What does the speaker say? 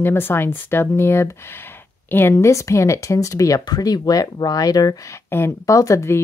Mnemosyne stub nib. In this pen, it tends to be a pretty wet writer, and both of